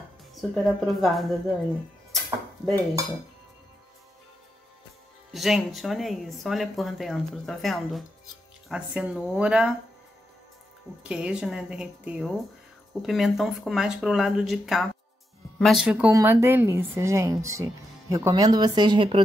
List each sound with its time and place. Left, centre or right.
0.3 s speech: centre
2.1 s a sound: centre
5.3 s speech: centre
11.1 s a woman's voice: centre; by 19.2 s right